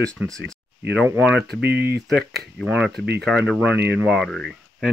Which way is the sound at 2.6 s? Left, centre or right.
Centre.